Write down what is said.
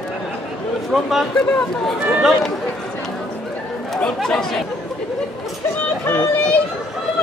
Run back. No. Run, Chelsea.